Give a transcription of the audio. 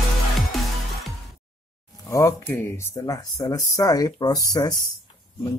Okey, setelah selesai proses.